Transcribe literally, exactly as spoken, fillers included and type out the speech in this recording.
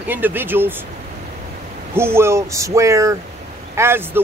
Individuals who will swear as the